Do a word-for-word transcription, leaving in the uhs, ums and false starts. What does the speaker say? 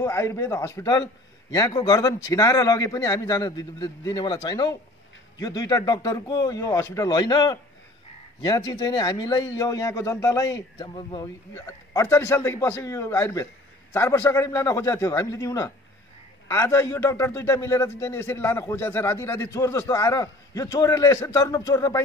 Ayurveda hospital यहाँको गर्दन छिनाएर लगे पनि हामी जान दिनेवाला छैनौँ। यो दुईटा डक्टरको यो हस्पिटल होइन। यहाँ चाहिँ चाहिँ हामीलाई यो यहाँको जनतालाई अडचालिस सालदेखि बसेको यो आयुर्वेद चार वर्ष अगाडि पनि लान खोजेको थियो, हामीले दिउन। आज यो डक्टर दुईटा मिलेर चाहिँ यसरी लान खोजेको छ, राति राति चोर जस्तो आएर यो चोरहरूले यसरी चोर्न चोर्न पाइन्छ।